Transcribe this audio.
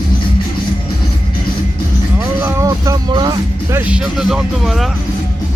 Allah ortam bura. 5 yıldız 10 numara.